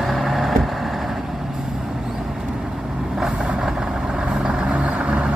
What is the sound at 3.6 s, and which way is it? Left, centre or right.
Vehicle, centre.